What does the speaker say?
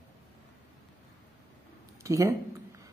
ठीक है।